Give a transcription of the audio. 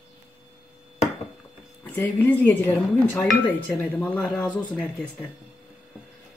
Sevgili izleyicilerim, bugün çayımı da içemedim. Allah razı olsun herkesten.